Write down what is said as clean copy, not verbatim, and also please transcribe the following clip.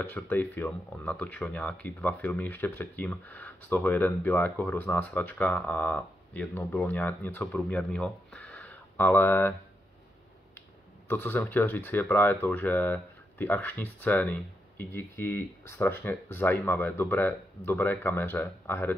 Čtvrtý film. On natočil nějaký dva filmy ještě předtím, z toho jeden byla jako hrozná sračka a jedno bylo něco průměrného. Ale to, co jsem chtěl říct, je právě to, že ty akční scény i díky strašně zajímavé, dobré, dobré kameře a.